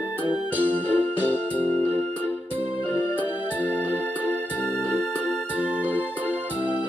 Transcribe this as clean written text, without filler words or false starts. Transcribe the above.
(no speech)